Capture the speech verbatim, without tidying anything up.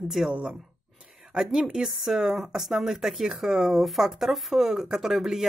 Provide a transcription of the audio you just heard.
Делала. Одним из основных таких факторов, которые влияют